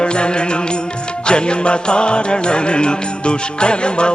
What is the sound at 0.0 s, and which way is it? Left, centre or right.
Music, left.